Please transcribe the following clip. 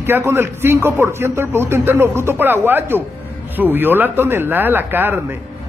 Queda con el 5% del Producto Interno Bruto paraguayo. Subió la tonelada de la carne.